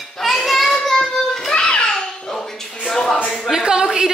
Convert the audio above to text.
En nou voor mij. Oh, eentje voor jou. Je kan ook iedereen.